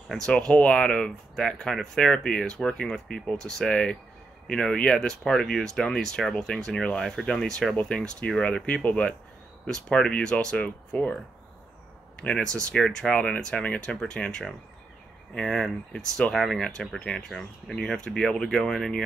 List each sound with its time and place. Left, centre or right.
0.1 s speech: centre
12.4 s speech: centre